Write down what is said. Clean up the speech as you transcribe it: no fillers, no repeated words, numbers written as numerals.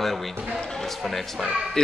Win just for next fight.